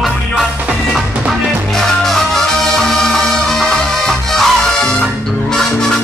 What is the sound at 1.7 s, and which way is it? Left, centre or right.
Music, centre.